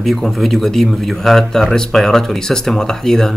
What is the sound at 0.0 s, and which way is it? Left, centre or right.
Speech, centre.